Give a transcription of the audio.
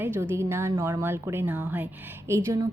যদি না নর্মাল করে নেওয়া হয়। এই জন্য।